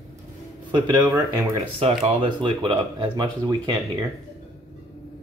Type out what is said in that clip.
Flip it over, and we're going to suck all this liquid up as much as we can here.